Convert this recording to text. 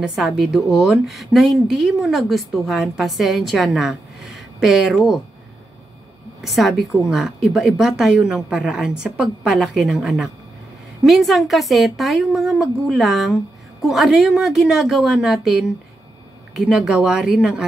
Nasabi doon na hindi mo nagustuhan, pasensya na. Pero, sabi ko nga, iba-iba tayo ng paraan sa pagpalaki ng anak. Minsan kasi, tayong mga magulang, kung ano yung mga ginagawa natin, ginagawa rin ng